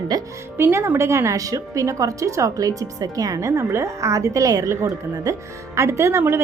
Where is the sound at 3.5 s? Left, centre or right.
Right.